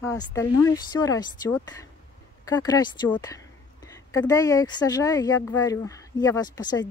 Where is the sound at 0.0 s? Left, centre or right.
Centre.